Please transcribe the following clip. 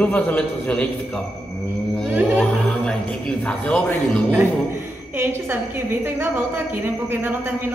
O vazamento a gente fica, porra, vai ter que fazer obra de novo. E a gente sabe que Vitor ainda volta aqui, né? Porque ainda não terminou.